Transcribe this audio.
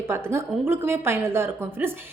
பார்த்துங்க, உங்களுக்குமே பயனுள்ளதாக இருக்கும் ஃப்ரெண்ட்ஸ்.